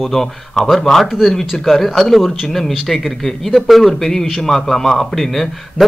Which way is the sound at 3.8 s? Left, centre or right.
Centre.